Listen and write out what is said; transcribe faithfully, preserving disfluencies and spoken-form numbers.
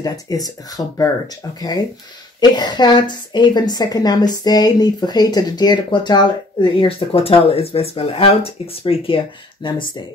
Dat is gebeurd, oké? Ik ga even zeggen namaste. Niet vergeten, de derde kwartaal, de eerste kwartaal is best wel uit. Ik spreek je namaste.